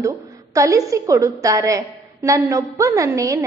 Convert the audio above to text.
ಕಲಿಸಿಕೊಡುತ್ತಾರೆ. ನನ್ನೊಬ್ಬನನ್ನೇ.